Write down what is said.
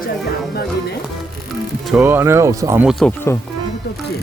갑자기 암막이네. 저 안에 없어. 아무것도 없어. 아무것도 없지.